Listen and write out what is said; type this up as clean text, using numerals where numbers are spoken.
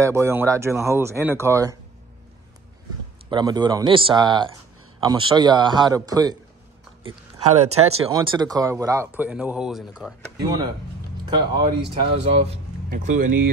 Bad boy on without drilling holes in the car. But I'm gonna do it on this side. I'm gonna show y'all how to attach it onto the car without putting no holes in the car. You wanna cut all these tabs off, including these.